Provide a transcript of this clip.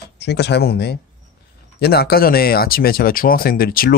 주니까 잘 먹네. 얘는 아까 전에 아침에 제가 중학생들이 진로.